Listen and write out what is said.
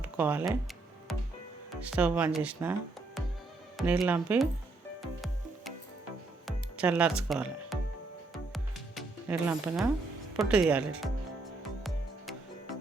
కోవాలి. స్టవ్ బంద్ చేసిన నీళ్ళు పంపి చల్లార్చుకోవాలి. నీళ్ళు పంపిన పొట్టు తీయాలి ఇట్లా.